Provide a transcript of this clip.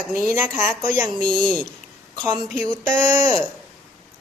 จากนี้นะคะก็ยังมีคอมพิวเตอร์